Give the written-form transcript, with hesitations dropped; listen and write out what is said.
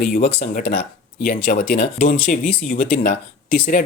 युवक संघटना यांच्या वतीनं 220 युवतींना तिसऱ्या.